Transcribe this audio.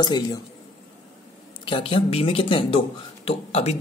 ले लिया। क्या किया, बी में कितने हैं, 2, तो अभी।